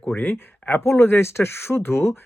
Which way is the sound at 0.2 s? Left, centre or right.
Left.